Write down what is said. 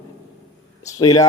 ഇസ്തിലാഹ്.